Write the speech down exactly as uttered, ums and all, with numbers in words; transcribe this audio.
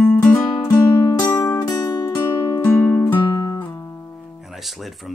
And I slid from